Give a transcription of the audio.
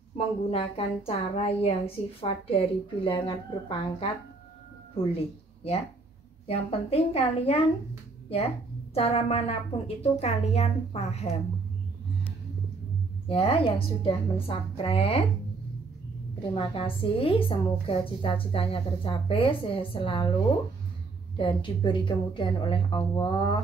Menggunakan cara yang sifat dari bilangan berpangkat boleh ya. Yang penting kalian ya, cara manapun itu kalian paham. Ya, yang sudah mensubscribe, terima kasih. Semoga cita-citanya tercapai, sehat selalu dan diberi kemudahan oleh Allah.